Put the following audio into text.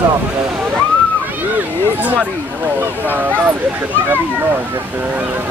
Marino, no, fa certe capì, no? Certe.